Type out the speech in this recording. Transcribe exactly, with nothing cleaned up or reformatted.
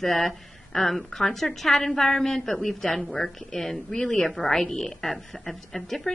the um, concert chat environment, but we've done work in really a variety of, of, of different